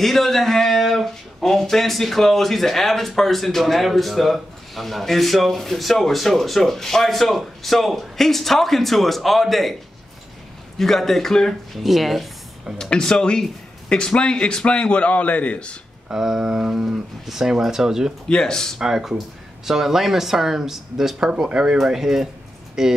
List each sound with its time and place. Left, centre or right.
0.0 s speech: centre
10.8 s a man's voice: centre
11.7 s speech: centre
12.9 s a man's voice: centre
16.1 s speech: centre
18.3 s a man's voice: centre
18.8 s speech: centre
21.3 s speech: centre